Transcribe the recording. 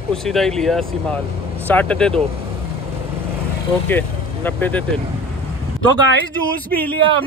उसी दा ही लिया असी माल। 60 दे 2, ओके 90 दे 3। तो guys juice P लिया।